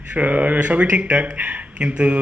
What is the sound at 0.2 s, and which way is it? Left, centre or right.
Speech, right.